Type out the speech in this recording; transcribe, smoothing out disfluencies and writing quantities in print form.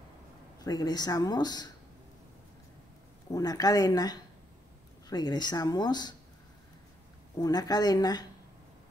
Regresamos una cadena, regresamos una cadena.